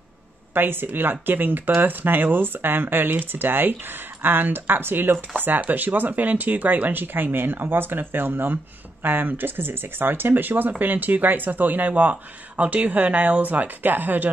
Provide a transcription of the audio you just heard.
Basically like giving birth nails earlier today, and absolutely loved the set, but she wasn't feeling too great when she came in. I was going to film them just because it's exciting, but she wasn't feeling too great, so I thought, you know what, I'll do her nails, like get her done.